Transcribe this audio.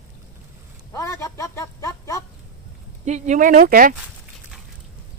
Đó, đó, chụp, chụp, chụp, chụp, chụp. Dưới mé nước kìa.